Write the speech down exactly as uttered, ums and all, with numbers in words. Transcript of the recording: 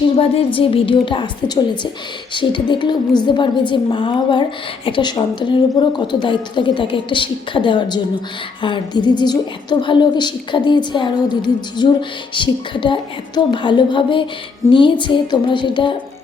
আশীর্বাদের যে ভিডিওটা আসতে চলেছে সেটা দেখলেও বুঝতে পারবে যে মা আবার একটা সন্তানের উপরও কত দায়িত্ব থাকে তাকে একটা শিক্ষা দেওয়ার জন্য। আর দিদি জিজু এত ভালো ওকে শিক্ষা দিয়েছে, আর ও দিদির জিজুর শিক্ষাটা এত ভালোভাবে নিয়েছে, তোমরা সেটা।